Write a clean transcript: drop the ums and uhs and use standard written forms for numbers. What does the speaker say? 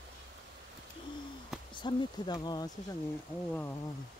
산 밑에다가 세상에, 우와.